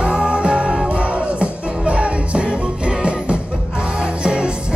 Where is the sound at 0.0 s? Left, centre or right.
Right.